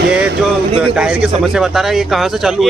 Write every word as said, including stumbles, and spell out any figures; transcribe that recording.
ये जो टायर की समस्या बता रहा है, ये कहाँ से चालू?